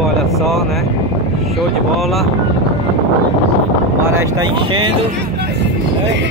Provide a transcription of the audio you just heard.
Olha só, né? Show de bola. A maré está enchendo, né?